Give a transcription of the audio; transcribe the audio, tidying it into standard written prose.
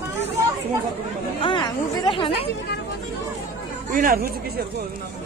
हामी उभिएर खाने। यिनीहरू।